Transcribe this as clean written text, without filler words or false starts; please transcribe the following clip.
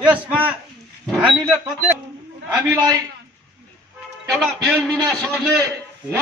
यसमा हामीले प्रत्येक हामीलाई एउटा बेलमिना सरले।